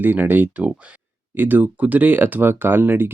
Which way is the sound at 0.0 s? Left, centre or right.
Right.